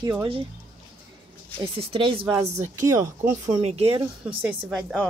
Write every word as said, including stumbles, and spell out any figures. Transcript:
Aqui hoje, esses três vasos aqui, ó, com formigueiro. Não sei se vai dar, ó.